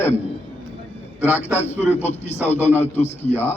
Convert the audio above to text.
Traktat, który podpisał Donald Tusk i ja.